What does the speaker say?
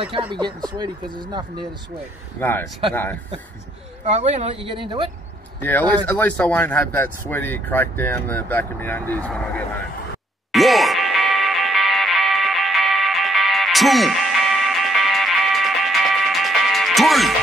They can't be getting sweaty because there's nothing there to sweat. No, no. All right, we're going to let you get into it. Yeah, at least I won't have that sweaty crack down the back of my undies when I get home. 1, 2, 3.